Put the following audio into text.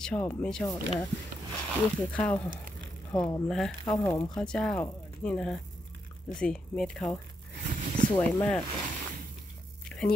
ชอบไม่ชอบนะ นี่คือข้าว หอมนะคะข้าวหอมข้าวเจ้านี่นะคะ ดูสิเม็ดเขา สวยมาก อันนี้